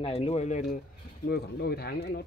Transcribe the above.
Này nuôi lên, nuôi khoảng đôi tháng nữa nó.